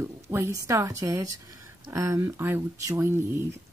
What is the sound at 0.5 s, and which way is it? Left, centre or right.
A woman's voice, right.